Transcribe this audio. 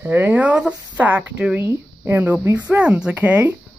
Heading out of the factory, and we'll be friends, okay?